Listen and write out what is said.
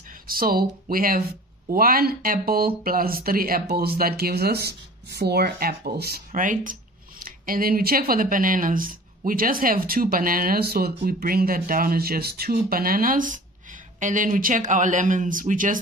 So we have 1 apple plus 3 apples, that gives us 4 apples, right? And then we check for the bananas. We just have 2 bananas, so we bring that down as just 2 bananas. And then we check our lemons. We just